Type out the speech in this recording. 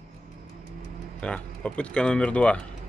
Так, попытка номер два.